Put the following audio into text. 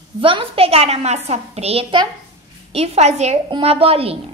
Vamos pegar a massa preta e fazer uma bolinha.